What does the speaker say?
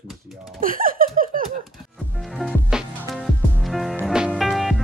Y'all.